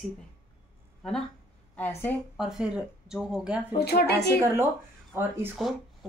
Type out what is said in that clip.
इसी पे है ना, ऐसे, और फिर जो हो गया फिर उसको ऐसे कर लो और इसको।